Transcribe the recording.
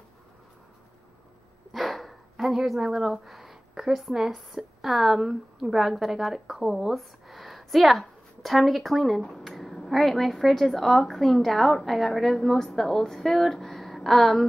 And here's my little Christmas rug that I got at Kohl's. So yeah, time to get cleaning. All right, my fridge is all cleaned out. I got rid of most of the old food.